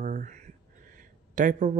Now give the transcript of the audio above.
Diaper.